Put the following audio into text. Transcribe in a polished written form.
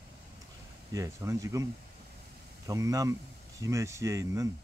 예, 저는 지금 경남 김해시에 있는